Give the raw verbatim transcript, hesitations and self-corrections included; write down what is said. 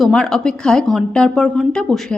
তোমার অপেক্ষায় ঘন্টার পর ঘন্টা বসে।